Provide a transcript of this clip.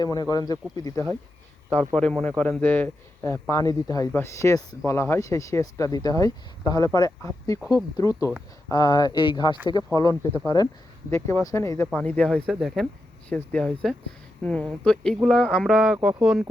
মনে করেন যে কুপি দিতে হয়, তারপরে মনে করেন যে পানি দিতে হয় বা সেচ বলা হয়, সেই সেচটা দিতে হয়। তাহলে পরে আপনি খুব দ্রুত এই ঘাস থেকে ফলন পেতে পারেন। দেখতে পাচ্ছেন এই যে পানি দেওয়া হয়েছে, দেখেন সেচ দেওয়া হয়েছে। তো এগুলা আমরা কখন।